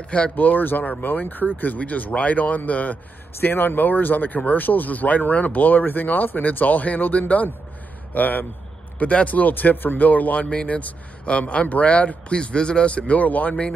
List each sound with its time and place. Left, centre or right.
0.1 s speech: left